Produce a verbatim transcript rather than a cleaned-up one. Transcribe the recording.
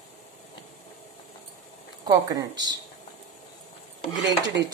Coconut. Grated it.